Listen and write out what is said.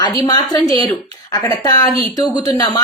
అది మాత్రం చేయరు. అక్కడ తాగి తూగుతున్న.